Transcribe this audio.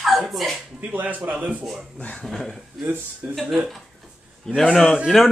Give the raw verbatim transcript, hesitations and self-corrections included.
People, when people ask what I live for, this, this is it. You never know. You never.